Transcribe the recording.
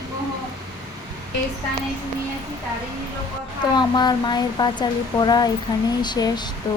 স্থানে শুনিয়াছি তারিণীর কথা। তো আমার মায়ের পাঁচালি পড়া এখানেই শেষ। তো।